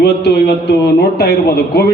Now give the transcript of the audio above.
ಇವತ್ತು ನೋಡ್ತಾ ಇರ್ಬೋದು, ಕೋವಿಡ್.